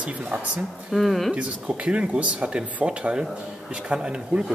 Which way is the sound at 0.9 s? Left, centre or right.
Centre.